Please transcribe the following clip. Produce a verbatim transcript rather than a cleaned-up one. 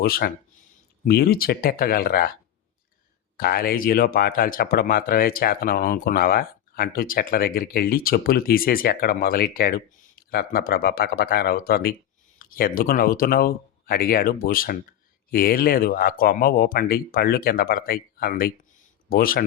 భూషణ్. మీరు చెట్టెక్కగలరా? కాలేజీలో పాఠాలు చెప్పడం మాత్రమే చేతనం అనుకున్నావా అంటూ చెట్ల దగ్గరికి వెళ్ళి చెప్పులు తీసేసి ఎక్కడ మొదలెట్టాడు. రత్నప్రభ పకపకా నవ్వుతోంది. ఎందుకు నవ్వుతున్నావు అడిగాడు భూషణ్. ఏం లేదు, ఆ కొమ్మ ఊపండి, పళ్ళు కింద పడతాయి అంది. భూషణ్.